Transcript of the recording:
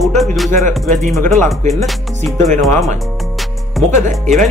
ඔහුට විදුලි සැර වැදීමකට ලක් වෙන්න සිද්ධ වෙනවාමයි. මොකද එවැනි